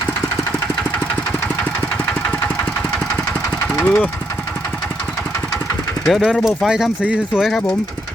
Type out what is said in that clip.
เดี๋ยวเดินระบบไฟทำสีสวยๆครับผม